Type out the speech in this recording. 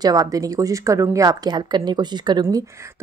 जवाब देने की कोशिश करूँगी, आपकी हेल्प करने की कोशिश करूँगी। तो।